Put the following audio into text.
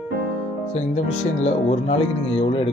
so இந்த மிஷினில் ஒரு நாளைக்கு நீங்கள் எவ்வளோ எடுக்க